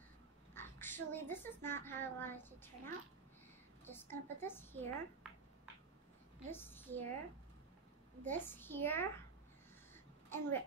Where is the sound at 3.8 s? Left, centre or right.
Centre.